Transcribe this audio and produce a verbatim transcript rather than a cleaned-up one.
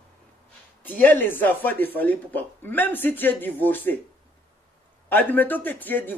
Tu as les enfants de Fally Ipupa, même si tu es divorcé. Admettons que tu es divorcé.